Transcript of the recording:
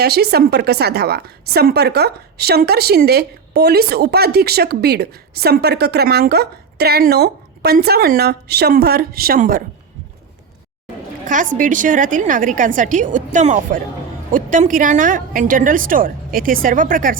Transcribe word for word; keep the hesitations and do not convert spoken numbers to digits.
संपर्क साधावा. संपर्क शंकर शिंदे, पोलीस उपाधीक्षक, बीड. संपर्क क्रमांक त्र्याण्णव पंचावन्न शंभर शंभर. खास बीड शहरातील नागरिकांसाठी उत्तम ऑफर. उत्तम किराणा and general store येथे सर्व प्रकारचे.